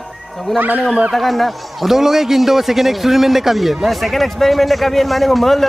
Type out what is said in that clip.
Sogunam mane ngo métakan na. Odok loge kintu second experiment dé kabiyen. Mane second experiment dé kabiyen mane ngo mél.